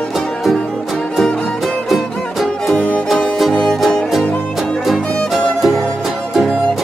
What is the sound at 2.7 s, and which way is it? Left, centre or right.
Music, left.